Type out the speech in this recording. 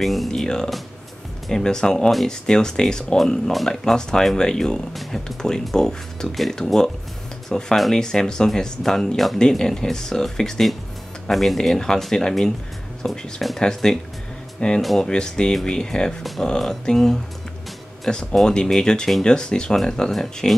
The ambient sound on, it still stays on, not like last time where you have to put in both to get it to work. So finally Samsung has done the update and has fixed it. I mean, they enhanced it, so which is fantastic. And obviously we have I think that's all the major changes. This one doesn't have change.